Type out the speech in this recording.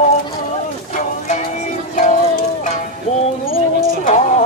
もの。